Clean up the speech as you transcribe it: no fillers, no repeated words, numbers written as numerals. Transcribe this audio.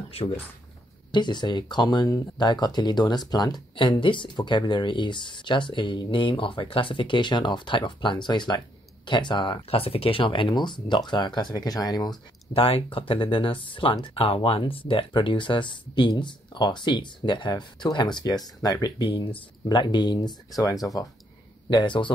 sugars. This is a common dicotyledonous plant, and this vocabulary is just a name of a classification of type of plant. So it's like cats are classification of animals, dogs are classification of animals. Dicotyledonous plant are ones that produces beans or seeds that have two hemispheres, like red beans, black beans, so on and so forth. There's also